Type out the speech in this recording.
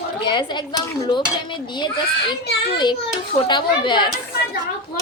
Gas একদম লো ফ্লেমে দিয়ে জাস্ট একটু একটু ফোটাবো, ব্যাস।